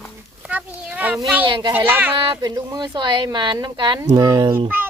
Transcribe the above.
เอามีหยังก็ให้เรามาเป็นลูกมือซอยไอ้มานน้ำกัน แม่น